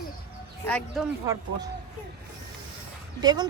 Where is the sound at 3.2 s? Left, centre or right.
Centre.